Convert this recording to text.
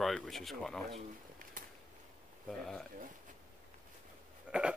Which is quite nice. But